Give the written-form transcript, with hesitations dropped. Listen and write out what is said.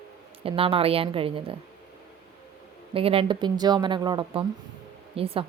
എന്നാണ് അറിയാൻ കഴിഞ്ഞത്. അല്ലെങ്കിൽ രണ്ട് പിഞ്ചോമനകളോടൊപ്പം ഈ.